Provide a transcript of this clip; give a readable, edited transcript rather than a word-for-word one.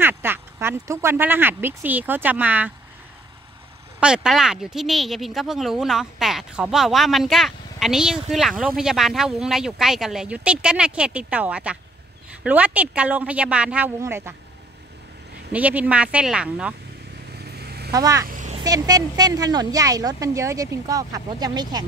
หัสอะทุกวันพฤหัสบิ๊กซีเขาจะมา เปิดตลาดอยู่ที่นี่ยายพินก็เพิ่งรู้เนาะแต่ขอบอกว่ามันก็อันนี้คือหลังโรงพยาบาลท่าวุ้งนะอยู่ใกล้กันเลย อยู่ติดกันนะเขตติดต่ออะจ้ะ รั้วติดกับโรงพยาบาลท่าวุ้งเลยจ้ะ นี่ยายพินมาเส้นหลังเนาะ เพราะว่าเส้นถนนใหญ่รถมันเยอะยายพินก็ขับรถยังไม่แข็ง